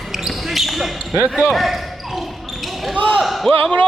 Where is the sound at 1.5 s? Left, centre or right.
Centre.